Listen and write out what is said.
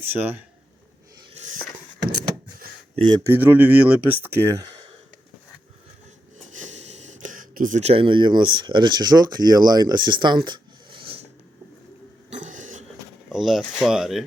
Є підрульові лепестки. Тут, звичайно, є в нас рычажок, є Lane Assistant, LED фари.